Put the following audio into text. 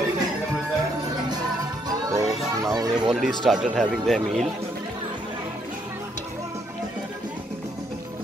So now they've already started having their meal.